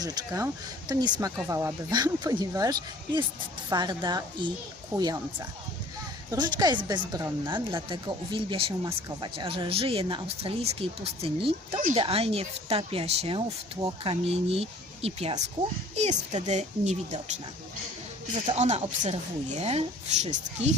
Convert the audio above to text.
Różyczkę, to nie smakowałaby Wam, ponieważ jest twarda i kłująca. Różyczka jest bezbronna, dlatego uwielbia się maskować, a że żyje na australijskiej pustyni, to idealnie wtapia się w tło kamieni i piasku i jest wtedy niewidoczna. Za to ona obserwuje wszystkich.